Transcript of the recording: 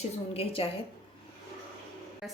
शिजवून घ्यायचे आहेत.